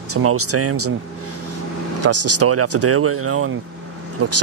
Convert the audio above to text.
To most teams, and that's the style you have to deal with, you know. And look,